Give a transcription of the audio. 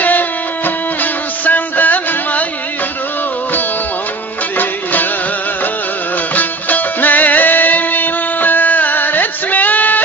Senden ayrılmam diye. Ne yeminler etmiştim.